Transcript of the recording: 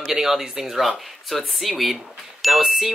I'm getting all these things wrong. So it's seaweed. Now with seaweed,